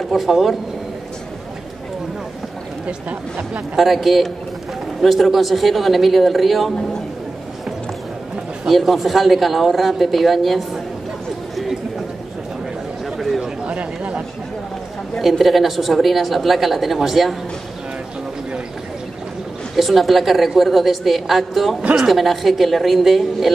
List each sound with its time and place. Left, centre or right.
0.1 s speech: centre
3.7 s speech: centre
8.6 s speech: centre
11.5 s a sound: centre
13.0 s chatter: centre
13.7 s chatter: right
15.2 s speech: centre
19.7 s speech: centre